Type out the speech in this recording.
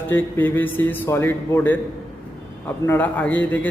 Plastic PVC solid বোর্ডের আপনারা আগেই দেখে।